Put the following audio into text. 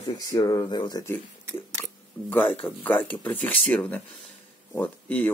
Фиксированные вот эти гайки прификсированы. Вот. И